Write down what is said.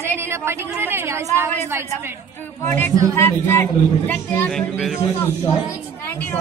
In a particular area, Islam is widespread. Reported to have said that they are Thank you very much. Which 19.